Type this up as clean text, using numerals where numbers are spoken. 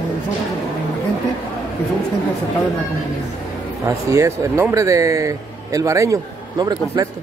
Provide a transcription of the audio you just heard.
Nosotros, como la gente, que somos gente aceptada en la comunidad. Así es, el nombre de El Vareño, nombre completo.